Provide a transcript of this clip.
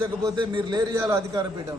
లేకపోతే మీరు లేరు ఇవాళ అధికార పీఠం.